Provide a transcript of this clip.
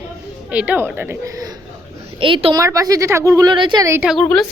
এটা অর্ডারে। এই তোমার পাশে যে ঠাকুরগুলো রয়েছে আর এই ঠাকুরগুলো।